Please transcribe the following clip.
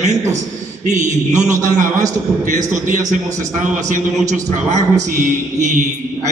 Y no nos dan abasto porque estos días hemos estado haciendo muchos trabajos y